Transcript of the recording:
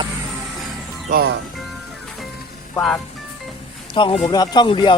ก็ ฝาก ช่องของผมนะครับ ช่องเดียว